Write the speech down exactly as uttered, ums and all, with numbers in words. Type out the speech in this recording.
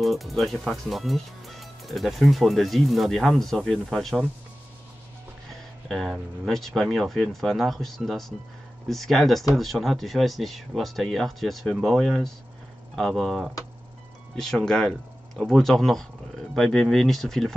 Solche Faxen noch nicht. Der fünfer und der siebener, die haben das auf jeden Fall schon. Ähm, möchte ich bei mir auf jeden Fall nachrüsten lassen. Das ist geil, dass der das schon hat. Ich weiß nicht, was der i acht jetzt für ein Baujahr ist, aber ist schon geil. Obwohl es auch noch bei B M W nicht so viele